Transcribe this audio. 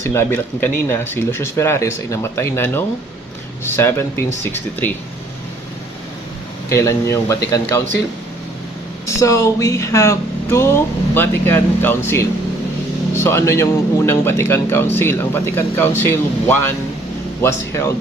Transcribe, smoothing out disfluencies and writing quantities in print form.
Sinabi natin kanina, si Lucius Ferraris ay namatay na noong 1763. Kailan yung Vatican Council? So, we have two Vatican Council. So, ano yung unang Vatican Council? Ang Vatican Council 1 was held